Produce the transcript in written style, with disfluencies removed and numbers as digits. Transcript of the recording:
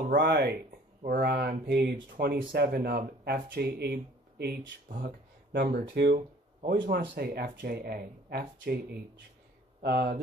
Right, we're on page 27 of FJH book number 2. I always want to say FJA, FJH.